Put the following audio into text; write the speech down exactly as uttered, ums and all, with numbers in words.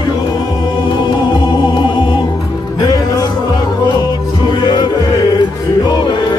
Ne da svako čuje reči ove.